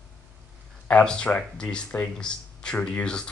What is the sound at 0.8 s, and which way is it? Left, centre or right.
Speech, centre.